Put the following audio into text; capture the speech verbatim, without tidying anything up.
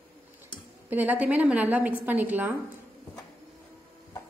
இது எல்லாத்தையுமே நம்ம நல்லா மிக்ஸ் பண்ணிக்கலாம்.